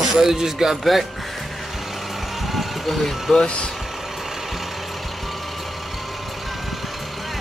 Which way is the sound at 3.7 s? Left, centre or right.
Centre.